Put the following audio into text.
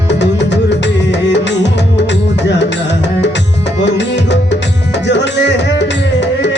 বন্ধুর প্রেম জ্বালায় অঙ্গ জ্বলে।